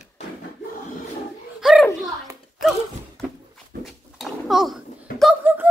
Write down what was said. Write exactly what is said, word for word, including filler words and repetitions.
Go. Oh, go, go, go.